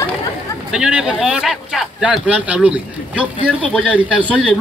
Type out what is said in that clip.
Señores, por favor. Escuchá. Ya. Planta Blooming. Yo pierdo, voy a gritar, soy de